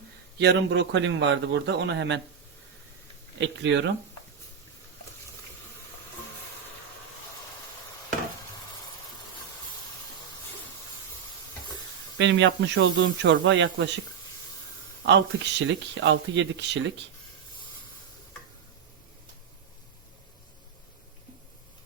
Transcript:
Yarım brokolim vardı burada. Onu hemen ekliyorum. Benim yapmış olduğum çorba yaklaşık 6 kişilik, 6-7 kişilik.